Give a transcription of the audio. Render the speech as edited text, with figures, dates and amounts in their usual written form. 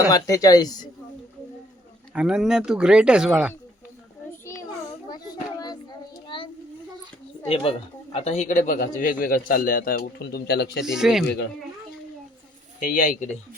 48. अनन्या, तू great आहेस बाळा. हे बघा, आता इकडे बघा, वेगवेगळं चाललंय. आता उठून तुमच्या लक्षात येईल. Same. वेगवेगळं. हे या इकडे.